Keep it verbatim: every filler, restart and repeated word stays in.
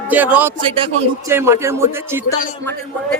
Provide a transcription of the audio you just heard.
যে রথ সেটা এখন ঢুকছে এই মাঠের মধ্যে, চিত্তালের মাঠের মধ্যে।